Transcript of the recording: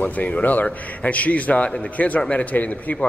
One thing to another, and she's not, and the kids aren't meditating, the people